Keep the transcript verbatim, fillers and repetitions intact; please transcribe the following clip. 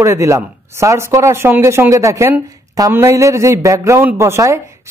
করে দিলাম। সার্চ করার সঙ্গে সঙ্গে দেখেন থাম্বনেইলের যেই ব্যাকগ্রাউন্ড বসায়।